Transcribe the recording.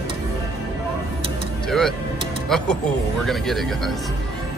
Do it. Oh, we're gonna get it, guys.